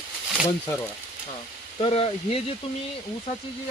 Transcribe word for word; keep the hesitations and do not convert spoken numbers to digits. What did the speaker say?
बनसरवाड. हा. तर हे जे तुम्ही ऊसाची जी